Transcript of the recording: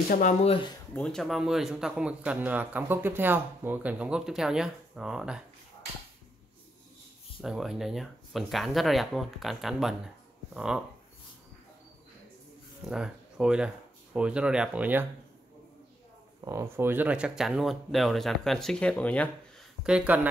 430 thì chúng ta có một cần cắm gốc tiếp theo, một cần cắm gốc tiếp theo nhé. Đó, đây. Đây ngoại hình đây nhá. Phần cán rất là đẹp luôn, cán bẩn này. Đó. Đây, phôi đây, phôi rất là đẹp mọi người nhé. Đó, phôi rất là chắc chắn luôn, đều là dàn khoen xích hết mọi người nhé. Cây cần này.